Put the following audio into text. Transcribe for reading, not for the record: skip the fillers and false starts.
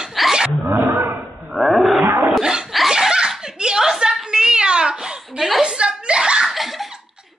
Giusap niya! Giusap niya!